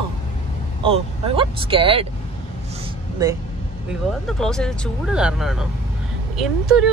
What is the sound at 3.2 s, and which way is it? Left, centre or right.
Speech, centre.